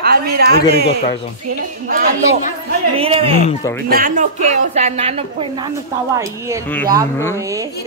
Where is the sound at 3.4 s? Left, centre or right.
Centre.